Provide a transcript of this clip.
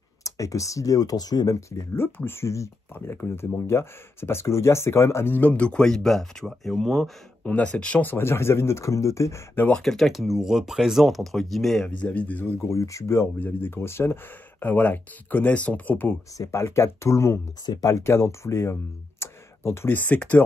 Et que s'il est autant suivi, et même qu'il est le plus suivi parmi la communauté manga, c'est parce que le gars, c'est quand même un minimum de quoi il bave, tu vois. Et au moins, on a cette chance, on va dire, vis-à-vis de notre communauté, d'avoir quelqu'un qui nous représente, entre guillemets, vis-à-vis des autres gros youtubeurs ou vis-à-vis des grosses chaînes, voilà, qui connaît son propos. C'est pas le cas de tout le monde, c'est pas le cas dans tous les secteurs.